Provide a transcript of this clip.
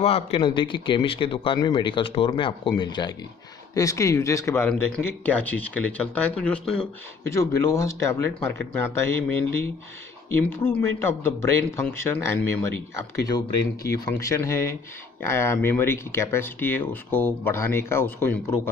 आपके नज़दीकी केमिस्ट के दुकान में, मेडिकल स्टोर में आपको मिल जाएगी। तो इसके यूजेस के बारे में देखेंगे क्या चीज़ के लिए चलता है। तो दोस्तों ये जो बिलोवास टैबलेट मार्केट में आता है, mainly improvement of the brain function and memory, आपके जो ब्रेन की फंक्शन है या मेमोरी की कैपेसिटी है उसको बढ़ाने का, उसको इम्प्रूव।